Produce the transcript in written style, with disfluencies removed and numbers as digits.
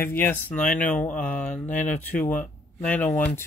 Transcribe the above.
Yes, 902 901.